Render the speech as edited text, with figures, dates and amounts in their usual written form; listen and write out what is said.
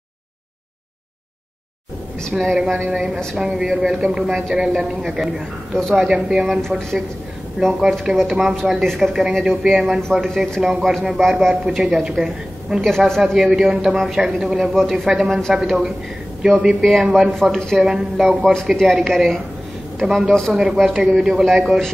बिस्मिल्लाहिर्रहमानिर्रहीम। अस्सलाम वालेकुम, welcome to my channel Learning Academy। दोस्तों, आज हम PM 146 long course के वो तमाम सवाल डिस्कस करेंगे जो PM 146 long course में बार बार पूछे जा चुके हैं। उनके साथ साथ ये वीडियो उन तमाम शागिर्दों के लिए बहुत ही फ़ायदेमंद साबित होगी जो भी PM 147 long course की तैयारी कर रहे हैं। तमाम दोस्तों से रिक्वेस्ट है कि वीडियो को लाइक और।